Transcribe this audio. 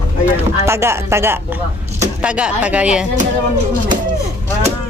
Taga, taga. Taga, taga yan.